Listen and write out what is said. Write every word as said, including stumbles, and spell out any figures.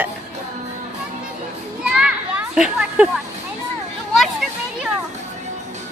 Yeah. Watch, watch. I know. Watch the video.